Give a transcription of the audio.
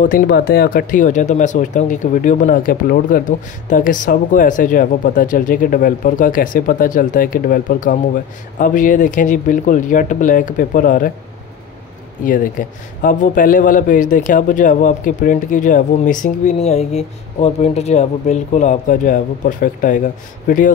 दो तीन बातें इकट्ठी हो जाएँ तो मैं सोचता हूँ कि एक वीडियो बना के अपलोड कर दूँ ताकि सबको ऐसे जो है वो पता चल जाए कि डेवलपर का कैसे पता चलता है कि डेवलपर कम हुआ है। अब ये देखें जी, बिल्कुल yet black paper आ रहा है। ये देखें, अब वो पहले वाला पेज देखें, अब जो है वो आपकी प्रिंट की जो है वो मिसिंग भी नहीं आएगी और प्रिंट जो है वो बिल्कुल आपका जो है वो परफेक्ट आएगा। वीडियो।